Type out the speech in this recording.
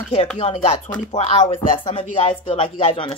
Care if you only got 24 hours left. Some of you guys feel like you guys are on the